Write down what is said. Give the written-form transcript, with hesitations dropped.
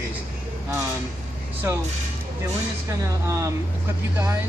So Dylan is gonna equip you guys.